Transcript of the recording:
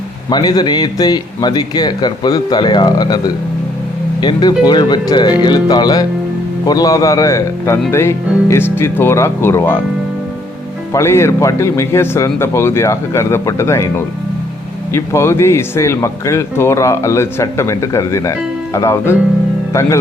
மனித நேயத்தை மதிக்க கற்பது தலையானது என்று புகழ்பெற்ற எழுத்தாளர் பொருளாதார தந்தை எஸ்டி தோரா கூறுவார். பழைய ஏற்பாட்டில் மிக சிறந்த பகுதியாக கருதப்பட்டது ஐநூல். இப்பகுதியை இஸ்ரேல் மக்கள் தோரா அல்லது சட்டம் என்று கருதினர். அதாவது தங்கள்